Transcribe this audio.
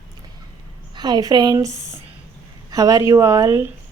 Hi friends, how are you all?